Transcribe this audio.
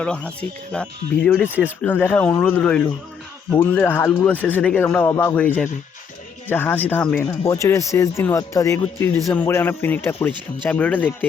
আরও হাসি খেলা। ভিডিওটি শেষ পর্যন্ত দেখার অনুরোধ রইল। বন্ধুদের হালগুলো শেষে রেখে তোমরা অবাক হয়ে যাবে যে হাসি থামবে না। বছরের শেষ দিন অর্থাৎ 31 ডিসেম্বরে আমরা পিকনিকটা করেছিলাম, যা ভিডিওটা দেখতে।